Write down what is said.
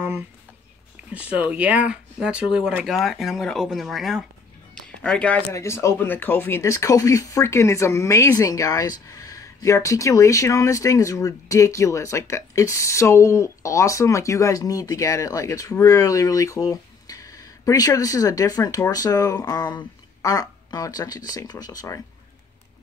So yeah, that's really what I got, and I'm going to open them right now. Alright guys, and I just opened the Kofi, and this Kofi freaking is amazing, guys. The articulation on this thing is ridiculous. Like, it's so awesome. Like, you guys need to get it. Like, it's really, really cool. Pretty sure this is a different torso. I don't, oh, it's actually the same torso, sorry.